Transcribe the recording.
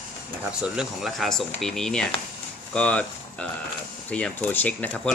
นะครับส่วนเรื่องของราคาส่งปีนี้เนี่ย ก็ พยายามโทรเช็คนะครับเพราะ